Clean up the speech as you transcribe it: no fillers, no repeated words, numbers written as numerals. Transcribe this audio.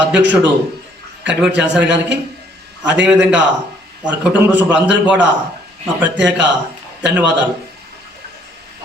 అధ్యక్షుడు కటివేటి చంద్రశేఖర్ గారికి, అదేవిధంగా వారి కుటుంబ సభ్యులందరికీ కూడా నా ప్రత్యేక ధన్యవాదాలు.